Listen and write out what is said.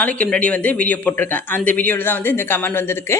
நாளைக்கு முன்னாடி வந்து வீடியோ போட்டிருக்கேன். அந்த வீடியோவில் தான் வந்து இந்த கமெண்ட் வந்திருக்கு.